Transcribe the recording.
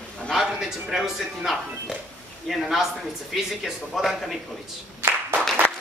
A nagrade će preuzeti naknadno njena nastavnica fizike Slobodanka Nikolić.